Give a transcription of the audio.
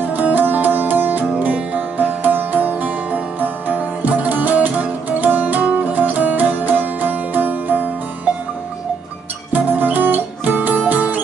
(no speech)